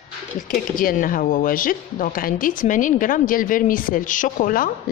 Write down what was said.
الكيك ديالنا ها هو واجد. Donc عندي 80 غرام ديال vermicelle chocolat.